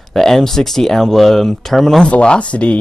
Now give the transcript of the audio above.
The M60 Emblem Terminal Velocity.